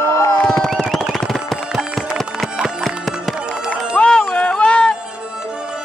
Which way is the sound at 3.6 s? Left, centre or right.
Left.